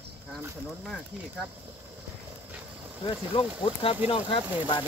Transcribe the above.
ข้ามถนนมาที่ครับ เพื่อสิลงกุดครับพี่น้องครับ นี่บาด